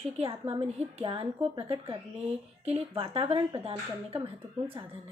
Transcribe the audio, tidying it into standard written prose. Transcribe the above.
की आत्मा में निहित ज्ञान को प्रकट करने के लिए एक वातावरण प्रदान करने का महत्वपूर्ण साधन है।